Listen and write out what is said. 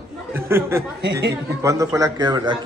¿Y cuándo fue la quiebre?